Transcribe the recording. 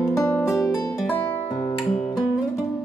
(no speech)